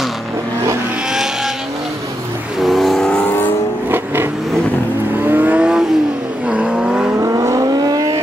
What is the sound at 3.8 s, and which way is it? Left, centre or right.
Vehicle, right.